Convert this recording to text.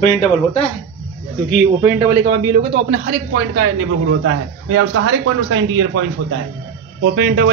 Interval होता है, क्योंकि open interval a comma b लोगे तो अपने हर एक पॉइंट का नेबरहुड होता है, या उसका हर एक पॉइंट उसका इंटीरियर पॉइंट होता है। Open interval.